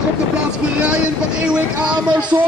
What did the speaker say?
Op de plaats Brian van Eeuwijk Amersfoort.